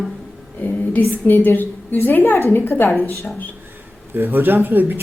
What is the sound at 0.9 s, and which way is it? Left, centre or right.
A woman's voice, left.